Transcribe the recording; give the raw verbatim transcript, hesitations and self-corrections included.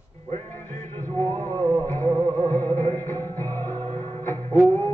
When Jesus washed. Oh.